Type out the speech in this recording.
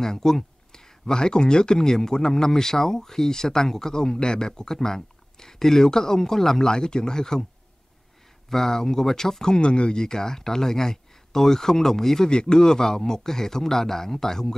Ngàn quân. Và hãy còn nhớ kinh nghiệm của năm 56 khi xe tăng của các ông đè bẹp của cách mạng. Thì liệu các ông có làm lại cái chuyện đó hay không? Và ông Gorbachev không ngần ngừ gì cả, trả lời ngay: tôi không đồng ý với việc đưa vào một cái hệ thống đa đảng tại Hungary.